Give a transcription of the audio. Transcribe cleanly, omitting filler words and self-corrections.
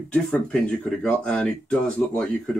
Different pins you could have got, and it does look like you could